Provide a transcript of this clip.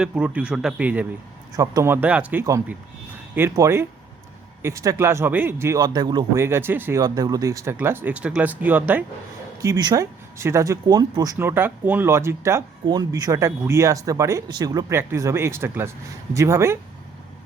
পুরো টিউশনটা পেয়ে যাবে। সপ্তম অধ্যায় আজকেই কমপ্লিট। এরপরে এক্সট্রা ক্লাস হবে, যে অধ্যায়গুলো হয়ে গেছে সেই অধ্যায়গুলোতে extra class. Extra class কী অধ্যায়, কী বিষয়, সেটা হচ্ছে কোন প্রশ্নটা, কোন লজিকটা, কোন বিষয়টা ঘুরিয়ে আসতে পারে, সেগুলো প্র্যাকটিস হবে এক্সট্রা ক্লাস। যেভাবে।